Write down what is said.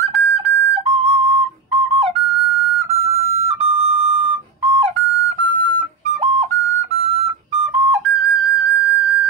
(no speech)